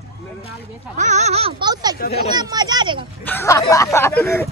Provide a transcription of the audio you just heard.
हाँ हाँ हाँ, बहुत सही, मजा आ जाएगा।